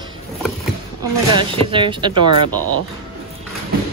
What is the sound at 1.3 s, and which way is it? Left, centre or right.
Speech, centre.